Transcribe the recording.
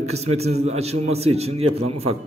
Kısmetinizin açılması için yapılan ufak